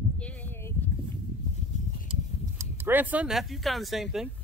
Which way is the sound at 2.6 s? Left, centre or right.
Centre.